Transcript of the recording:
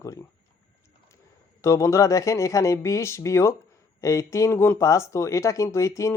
করি। তো বন্ধুরা দেখেন, এখানে 20 বিয়োগ এই 3 গুণ 5, তো এটা কিন্তু এই 3।